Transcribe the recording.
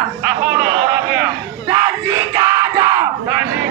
Akulah orangnya. Dan jika ada.